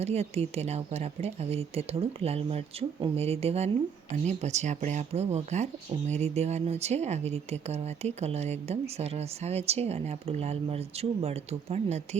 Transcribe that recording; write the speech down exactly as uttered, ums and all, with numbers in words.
કરી હતી તેના ઉપર આપણે આવી રીતે થોડુંક લાલ મરચું ઉમેરી દેવાનું અને પછી આપણે આપણો વઘાર ઉમેરી દેવાનો છે. આવી રીતે કરવાથી કલર એકદમ સરસ આવે છે અને આપણું લાલ મરચું બળતું પણ નથી.